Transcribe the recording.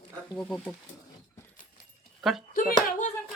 काढ. तुम्ही वजन.